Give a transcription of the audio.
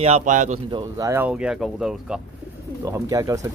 आ पाया तो समझो ज़ाया हो गया कबूतर उसका। तो हम क्या कर सकते।